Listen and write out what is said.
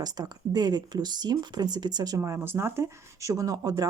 Так, 9 плюс 7, в принципі, це вже маємо знати, що воно одразу.